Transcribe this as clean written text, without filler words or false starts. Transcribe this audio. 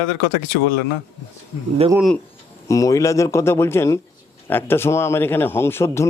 তাদের কথা কিছু বললেন না? দেখুন, মহিলাদের কথা বলছেন, একটা সময় আমার এখানে হংসধ্বনি।